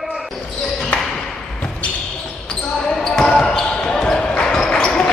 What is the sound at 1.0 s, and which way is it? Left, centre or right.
Ping, centre.